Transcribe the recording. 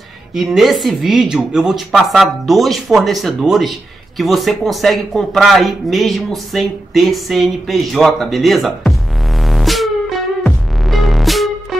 E nesse vídeo eu vou te passar dois fornecedores que você consegue comprar aí mesmo sem ter CNPJ, beleza?